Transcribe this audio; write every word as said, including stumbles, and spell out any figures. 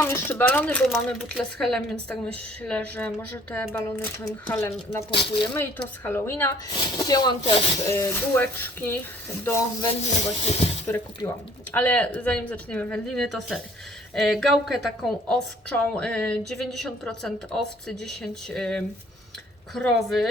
Mam jeszcze balony, bo mamy butlę z helem, więc tak myślę, że może te balony tym helem napompujemy i to z Halloweena. Wzięłam też y, bułeczki do wędlin właśnie tych, które kupiłam. Ale zanim zaczniemy wędliny, to ser. Y, gałkę taką owczą, y, dziewięćdziesiąt procent owcy, dziesięć procent krowy.